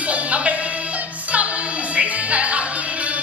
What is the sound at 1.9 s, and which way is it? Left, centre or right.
Music, right.